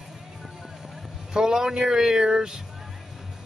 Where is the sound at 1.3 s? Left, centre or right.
Right.